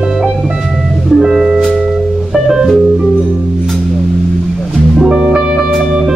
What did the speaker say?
(no speech)